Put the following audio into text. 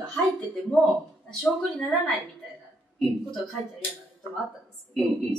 入ってても証拠にならないみたいなことが書いてあるようなネットもあったんですけど、